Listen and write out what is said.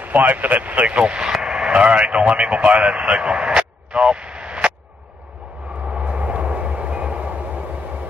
5 to that signal. All right, don't let me go by that signal. No.